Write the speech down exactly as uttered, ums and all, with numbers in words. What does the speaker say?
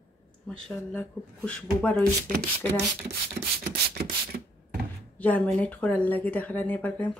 মাশাআল্লাহ, খুব খুশবু বার হইছে। জার্মিনেট করার লাগে দেখা এবার আমি।